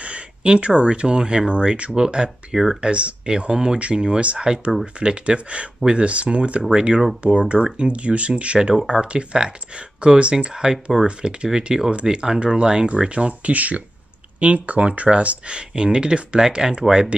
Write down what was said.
Intraretinal hemorrhage will appear as a homogeneous hyperreflective with a smooth regular border inducing shadow artifact, causing hyporeflectivity of the underlying retinal tissue. In contrast, in negative black and white, the